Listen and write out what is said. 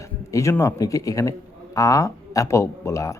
এই জন্য আপনাকে এখানে আ অ্যাপল বলা।